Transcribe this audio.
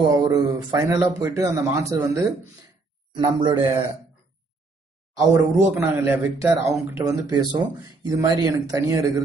அவர் ஃபைனலாக போயிட்டு அந்த மான்ஸ்டர் வந்து நம்மளுடைய அவரை உருவாக்குனாங்க இல்லையா விக்டர், அவங்ககிட்ட வந்து பேசும். இது மாதிரி எனக்கு தனியாக இருக்கிறது.